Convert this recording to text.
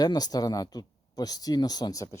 Денна сторона, тут постійно сонце пече.